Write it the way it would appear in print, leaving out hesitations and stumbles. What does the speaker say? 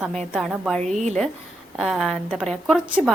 സമയത്താണ് വഴിയിൽ എന്താ പറയുക, കുറച്ച്.